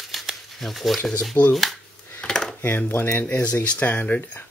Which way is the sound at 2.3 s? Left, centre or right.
Centre.